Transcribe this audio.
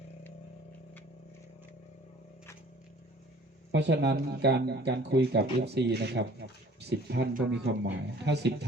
เพราะฉะนั้นการคุยกับ FC นะครับ10ท่านก็มีความหมายถ้า10